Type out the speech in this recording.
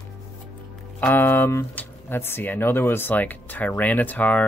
Let's see. I know there was like Tyranitar.